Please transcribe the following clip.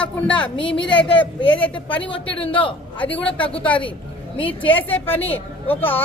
కాకుండా మీ మీద అయితే ఏదైతే పని ఒత్తిడి ఉందో అది కూడా తగ్గుతుంది. మీరు చేసే పని ఒక